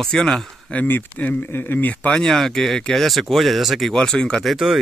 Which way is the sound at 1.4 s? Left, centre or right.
Left.